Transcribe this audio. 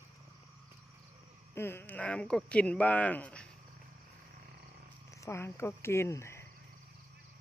น้ำก็กินบ้าง ฟางก็กิน